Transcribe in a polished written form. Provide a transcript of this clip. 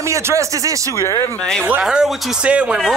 Let me address this issue, you heard me? Man, what? I heard what you said when